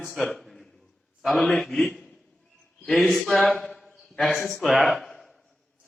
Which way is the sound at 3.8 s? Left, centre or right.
Centre.